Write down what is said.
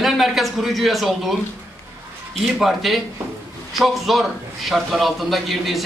Genel Merkez kurucu üyesi olduğum İYİ Parti çok zor şartlar altında girdiği.